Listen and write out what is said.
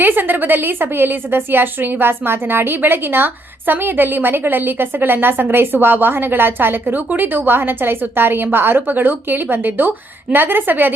ಇದೇ ಸಂದರ್ಭದಲ್ಲಿ ಸಭೆಯಲ್ಲಿ ಸದಸ್ಯ ಶ್ರೀನಿವಾಸ್ ಮಾತನಾಡಿ, ಬೆಳಗಿನ ಸಮಯದಲ್ಲಿ ಮನೆಗಳಲ್ಲಿ ಕಸಗಳನ್ನು ಸಂಗ್ರಹಿಸುವ ವಾಹನಗಳ ಚಾಲಕರು ಕುಡಿದು ವಾಹನ ಚಲಾಯಿಸುತ್ತಾರೆ ಎಂಬ ಆರೋಪಗಳು ಕೇಳಿಬಂದಿದ್ದು, ನಗರಸಭೆ.